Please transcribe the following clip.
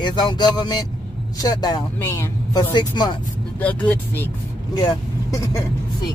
Is on government shutdown. Man. For 6 months. The good six. Yeah. Six.